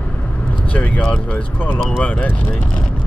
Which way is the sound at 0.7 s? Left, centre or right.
Left.